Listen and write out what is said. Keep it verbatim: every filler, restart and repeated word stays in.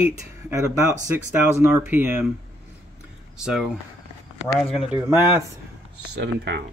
At about six thousand R P M. So Ryan's gonna do the math. Seven pounds.